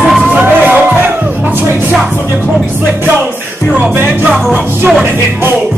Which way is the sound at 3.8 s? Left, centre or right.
Centre.